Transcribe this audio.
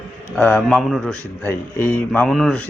মামুনুর রশিদ ভাই, এই মামুনুর রশিদ।